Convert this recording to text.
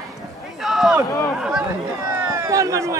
Come on, Manuel.